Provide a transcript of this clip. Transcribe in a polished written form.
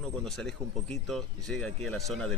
Uno cuando se aleja un poquito llega aquí a la zona del